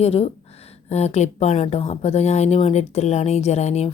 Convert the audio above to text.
ഒരു ക്ലിപ്പാണ് കേട്ടോ. അപ്പോൾ അത് ഞാൻ അതിന് വേണ്ടി എടുത്തിട്ടുള്ളതാണ് ഈ ജെറാനിയം.